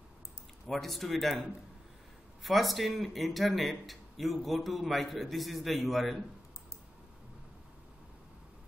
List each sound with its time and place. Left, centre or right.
0.7 s a man's voice: centre
2.4 s a man's voice: centre